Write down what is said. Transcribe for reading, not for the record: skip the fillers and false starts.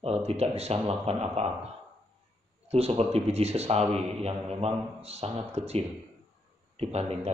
tidak bisa melakukan apa-apa. Itu seperti biji sesawi yang memang sangat kecil dibandingkan.